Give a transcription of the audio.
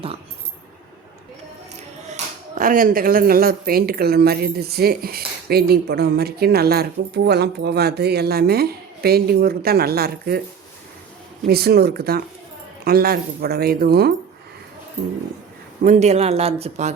தான். பாருங்கள், இந்த கலர் நல்லா ஒரு பெயிண்ட் கலர் மாதிரி இருந்துச்சு. பெயிண்டிங் புடவை மாதிரிக்கு நல்லாயிருக்கும். பூவெல்லாம் போகாது. எல்லாமே பெயிண்டிங் ஒர்க்கு தான் நல்லாயிருக்கு. மிஷின் ஒர்க்கு தான் நல்லாயிருக்கு புடவை. இதுவும் முந்தியெல்லாம் நல்லா இருந்துச்சு பார்க்க.